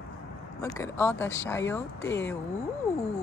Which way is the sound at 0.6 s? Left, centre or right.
Centre.